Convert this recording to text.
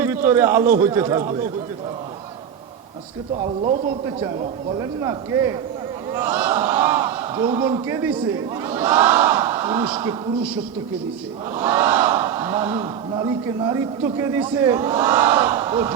ভিতরে আলো হইতে থাকবে। আজকে তো আল্লাহ বলতে চায় না, বলেন না কে? যৌবন কে দিছে? পুরুষকে পুরুষত্ব কে দিছে? মানুষ নারীকে নারীত্ব কে দিছে? ও।